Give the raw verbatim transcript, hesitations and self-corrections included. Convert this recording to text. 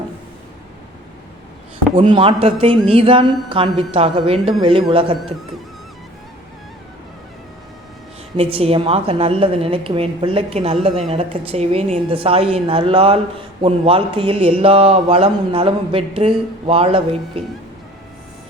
உன் மாற்றத்தை நீதான் காண்பித்தாக வேண்டும் வெளி உலகத்துக்கு. நிச்சயமாக நல்லது நினைக்கும் என் பிள்ளைக்கு நல்லதை நடக்கச் செய்வேன். இந்த சாயின் அருளால் உன் வாழ்க்கையில் எல்லா வளமும் நலமும் பெற்று வாழ வைப்பேன்.